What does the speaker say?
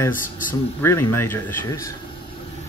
Has some really major issues.